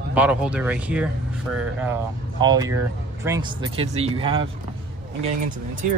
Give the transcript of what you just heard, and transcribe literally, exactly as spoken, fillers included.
Bottle holder right here for uh, all your drinks, the kids that you have. And getting into the interior.